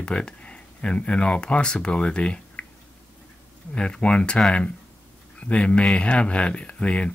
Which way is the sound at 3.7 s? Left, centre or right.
Centre.